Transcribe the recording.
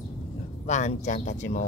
ワンちゃんたちも。